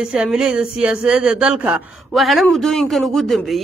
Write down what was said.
Saamileyda siyaasadeed ee dalka, waxaana muddooyinkan ugu dambeeyey.